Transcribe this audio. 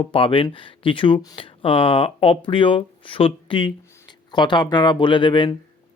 পাবেন। কিছু অপ্রিয় সত্যি কথা আপনারা বলে দেবেন।